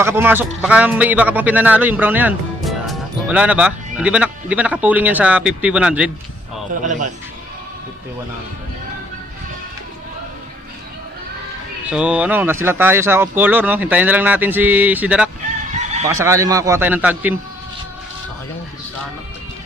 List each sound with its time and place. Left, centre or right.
0.0 s a man's voice: centre
11.8 s a man's voice: centre
15.7 s fowl: centre
16.2 s a man's voice: centre